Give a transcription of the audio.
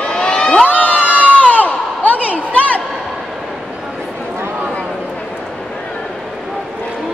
Wow! Okay, start!